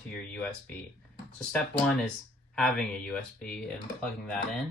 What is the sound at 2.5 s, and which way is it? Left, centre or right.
Speech, centre.